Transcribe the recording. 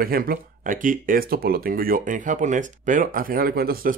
Ejemplo, aquí esto pues lo tengo yo en japonés, pero a final de cuentas ustedes